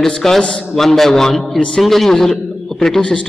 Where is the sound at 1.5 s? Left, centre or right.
Centre.